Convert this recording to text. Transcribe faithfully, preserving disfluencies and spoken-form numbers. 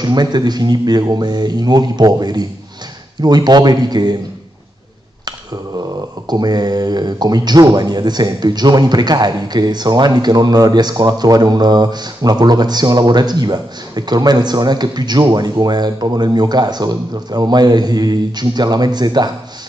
Facilmente definibile come i nuovi poveri, i nuovi poveri che, eh, come, come i giovani ad esempio, i giovani precari che sono anni che non riescono a trovare un, una collocazione lavorativa e che ormai non sono neanche più giovani, come proprio nel mio caso, siamo ormai giunti alla mezza età.